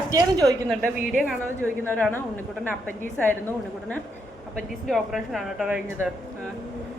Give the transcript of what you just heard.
പറ്റിയെന്ന് ചോദിക്കുന്നുണ്ട്. വീഡിയോ കാണാതെ ചോദിക്കുന്നവരാണ്. ഉണ്ണിക്കുട്ടന് അപ്പൻഡീസ് ആയിരുന്നു. ഉണ്ണിക്കുട്ടന് അപ്പൻഡീസിന്റെ ഓപ്പറേഷനാണ് കേട്ടോ കഴിഞ്ഞത്.